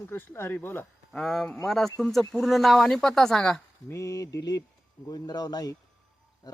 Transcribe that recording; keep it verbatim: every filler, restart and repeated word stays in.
कृष्ण हरी बोला. अं, महाराज, तुमचं पूर्ण नाव आणि पत्ता सांगा. मी दिलीप गोविंदराव नाईक.